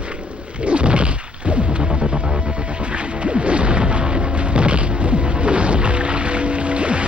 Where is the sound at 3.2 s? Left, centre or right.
Right.